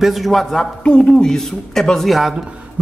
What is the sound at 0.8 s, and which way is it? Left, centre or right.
A woman's voice, left.